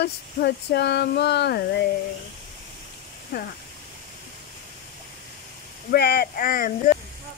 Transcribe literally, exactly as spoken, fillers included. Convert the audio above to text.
Pachamale. Red and blue.